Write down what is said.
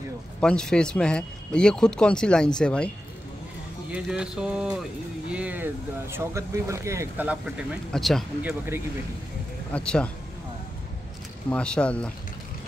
पंच face में है। ये खुद कौन सी लाइन से है भाई? ये जो है सो ये शौकत भी बल्कि है तालाब कट्टे में। अच्छा। उनके बकरे की बेटी। अच्छा। हाँ। माशाअल्लाह।